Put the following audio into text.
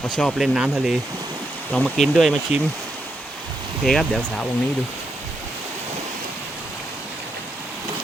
เขาชอบเล่นน้ำทะเล ลองมากินด้วยมาชิม โอเคครับ เดี๋ยวสาวองค์นี้ดู